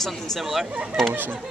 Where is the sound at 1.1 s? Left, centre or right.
Right.